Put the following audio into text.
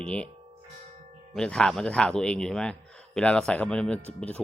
อย่างนี้ มันจะถ่างตัวเองอยู่ใช่ไหมเวลาเราใส่เข้ามามันจะถูก